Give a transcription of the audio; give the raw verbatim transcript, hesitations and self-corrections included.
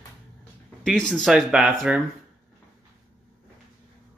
Decent sized bathroom.